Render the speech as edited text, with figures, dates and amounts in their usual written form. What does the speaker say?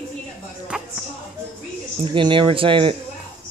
You getting irritated?